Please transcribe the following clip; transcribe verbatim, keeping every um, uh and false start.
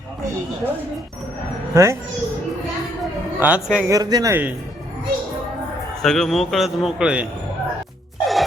होय? आज काय गर्दी नाही, सगळं मोकळंच मोकळं आहे.